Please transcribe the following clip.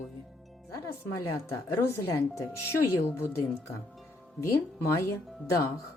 Зараз, малята, розгляньте, що є у будинка. Він має дах.